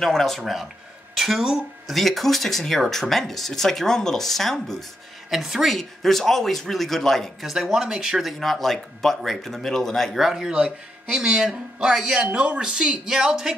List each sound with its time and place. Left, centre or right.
0.0 s speech: centre
1.1 s a sound: centre
2.0 s speech: centre
5.3 s speech: centre
5.8 s speech: centre
7.4 s speech: centre
10.2 s speech: centre